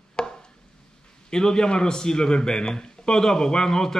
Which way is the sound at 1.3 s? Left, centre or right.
Left.